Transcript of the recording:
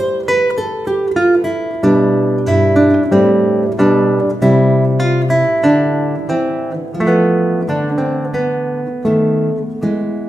(no speech)